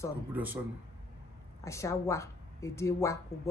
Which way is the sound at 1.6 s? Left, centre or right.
Centre.